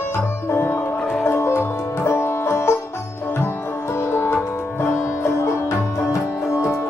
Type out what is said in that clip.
(no speech)